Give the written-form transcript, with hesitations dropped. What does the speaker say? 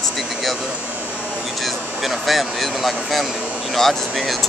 Stick together. We just been a family. It's been like a family. You know, I just been here.